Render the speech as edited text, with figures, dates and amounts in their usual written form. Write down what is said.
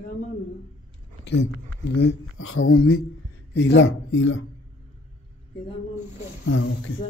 אמרנו. כן, ואחרון מי? הילה, הילה. הילה אמרנו פה. אוקיי. זה.